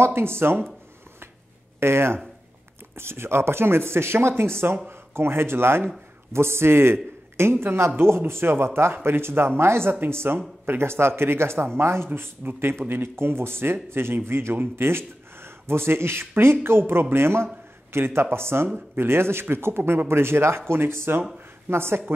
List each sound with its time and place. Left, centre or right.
0.0 s speech: right
1.8 s speech: right